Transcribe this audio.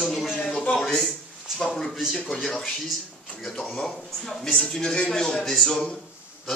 D'origine contrôlée, c'est pas pour le plaisir qu'on hiérarchise, obligatoirement, mais c'est une réunion des hommes.